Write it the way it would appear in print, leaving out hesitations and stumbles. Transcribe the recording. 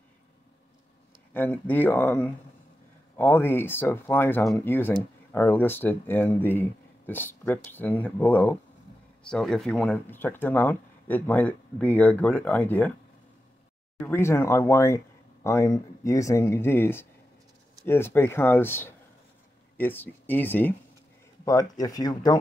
And the all the supplies I'm using are listed in the description below. So if you want to check them out, it might be a good idea. The reason why I'm using these is because it's easy, but if you don't